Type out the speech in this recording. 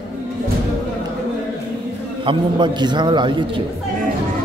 한 번만 기상을 알겠죠.